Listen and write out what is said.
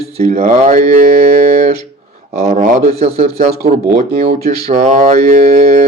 Зціляєш, а радуйся, серця скорботні утішаєш.